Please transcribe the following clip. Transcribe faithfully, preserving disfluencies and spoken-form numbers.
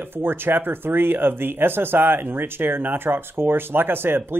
For chapter three of the S S I Enriched Air Nitrox course. Like I said, please